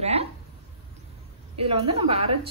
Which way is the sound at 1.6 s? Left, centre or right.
Centre.